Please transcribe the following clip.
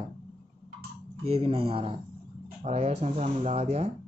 ये भी नहीं आ रहा है। और IR sensor हमने लगा दिया है।